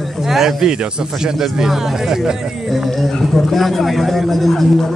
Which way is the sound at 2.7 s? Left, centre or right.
Centre.